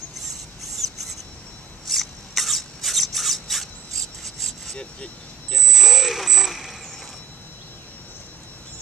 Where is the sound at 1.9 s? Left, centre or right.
Centre.